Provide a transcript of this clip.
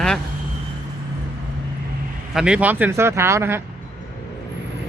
ฮะ คันนี้พร้อมเซ็นเซอร์เท้านะฮะ